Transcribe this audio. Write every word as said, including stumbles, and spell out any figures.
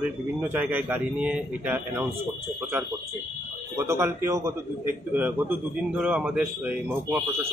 বিভিন্ন জায়গায় গাড়ি নিয়ে এটা অ্যানাউন্স করছে, প্রচার করছে। গতকালকেও গত গত দুদিন ধরেও আমাদের এই মহকুমা প্রশাসন।